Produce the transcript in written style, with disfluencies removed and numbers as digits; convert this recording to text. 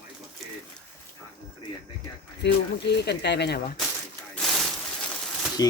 ฟิวเมื่อกี้กรรไกรไปไหนวะ ฉี